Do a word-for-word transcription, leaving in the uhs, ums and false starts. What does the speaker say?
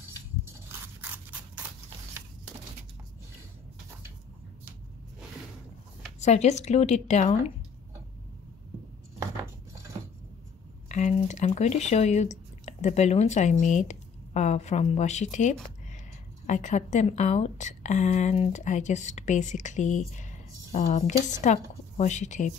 So I've just glued it down, and I'm going to show you the balloons I made uh, from washi tape. I cut them out and I just basically um, just stuck washi tape.